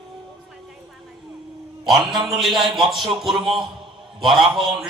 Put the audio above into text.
অন্যান্য লীলায় মৎস্য, কূর্ম, বরাহ,